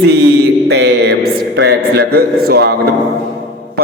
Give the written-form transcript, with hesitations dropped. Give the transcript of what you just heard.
Tapes ട്രാക്സിലേക്ക് സ്വാഗതം.